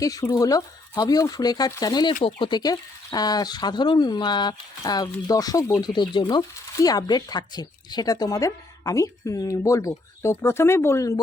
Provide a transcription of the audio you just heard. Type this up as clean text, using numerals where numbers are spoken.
শুরু হলো hobby of সুলেখার চ্যানেলের পক্ষ থেকে সাধারণ দর্শক বন্ধুদের জন্য কি আপডেট থাকছে সেটা তোমাদের আমি বলবো। তো প্রথমে।